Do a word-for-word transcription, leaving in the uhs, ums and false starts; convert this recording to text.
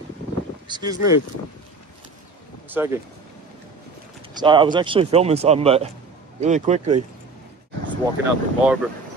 Excuse me. One second. Sorry, I was actually filming something, but really quickly. Just walking out the barber.